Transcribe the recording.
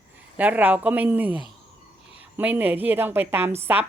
แล้วเราก็ไม่เหนื่อย ไม่เหนื่อยที่จะต้องไปตามซับ